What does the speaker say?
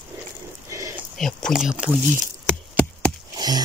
Dia punya bunyi.